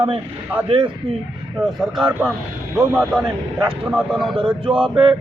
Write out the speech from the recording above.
આ દેશની સરકાર પણ ગૌ માતાને રાષ્ટ્રમાતાનો દરજ્જો આપે.